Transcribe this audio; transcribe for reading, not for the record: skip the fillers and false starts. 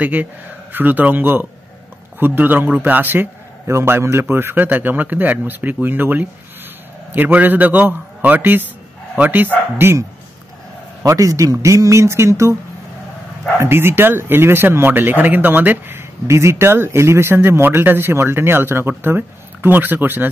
থেকে সূর্য তরঙ্গ ক্ষুদ্র তরঙ্গ রূপে আসে এবং বায়ুমণ্ডলে প্রবেশ করে, তাকে আমরা কিন্তু অ্যাটমসফিয়ারিক উইন্ডো বলি। এরপরে রয়েছে দেখো, what is DEM? What is DEM? DEM means কিন্তু digital elevation model. এখানে কিন্তু আমাদের ডিজিটাল এলিভেশন যে মডেলটা আছে, সেই মডেলটা নিয়ে আলোচনা করতে হবে। 2 মার্কসের কোশ্চেন আছে।